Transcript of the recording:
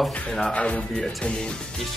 And I will be attending East.